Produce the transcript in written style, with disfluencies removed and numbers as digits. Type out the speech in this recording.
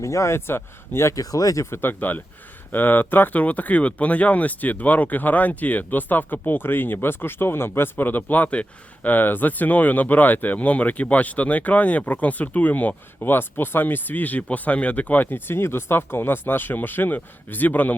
Міняється, ніяких ледів і так далі. Трактор отакий от по наявності, 2 роки гарантії, доставка по Україні безкоштовна, без передоплати. За ціною набирайте номер, який бачите на екрані, проконсультуємо вас по самій свіжій, по самій адекватній ціні. Доставка у нас нашою машиною в зібраному.